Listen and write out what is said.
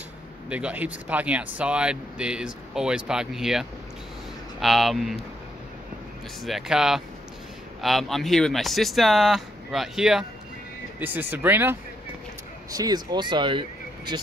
They've got heaps of parking outside. There is always parking here. This is our car. I'm here with my sister right here. This is Sabrina. She is also just